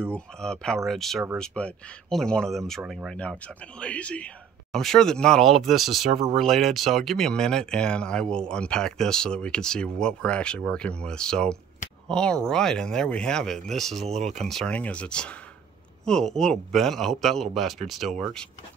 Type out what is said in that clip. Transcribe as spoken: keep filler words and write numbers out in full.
Uh, PowerEdge servers, but only one of them is running right now because I've been lazy. I'm sure that not all of this is server related, so give me a minute and I will unpack this so that we can see what we're actually working with. So, all right, and there we have it. This is a little concerning as it's a little, little bent. I hope that little bastard still works.